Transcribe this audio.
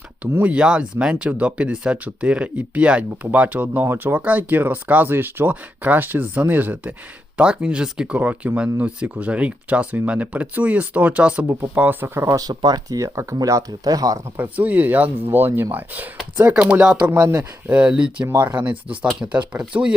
Тому я зменшив до 54,5, бо побачив одного чувака, який розказує, що краще занижити. Так, він же скільки років у мене, ну, скільки вже рік часу він в мене працює, з того часу, бо попалася хороша партія акумуляторів, та й гарно працює, я задоволення маю. Це акумулятор у мене літій марганець достатньо теж працює.